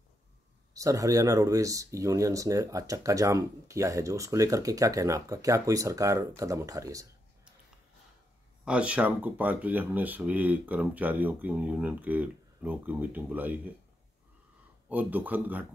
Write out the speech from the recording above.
Sir, Haryana roadways unions ने आज चक्का जाम किया है, जो उसको लेकर के क्या कहना आपका, क्या कोई सरकार कदम उठा रही है सर? आज शाम को 5 बजे हमने सभी कर्मचारियों की यूनियन के लोगों की मीटिंग बुलाई है और दुखद घटना।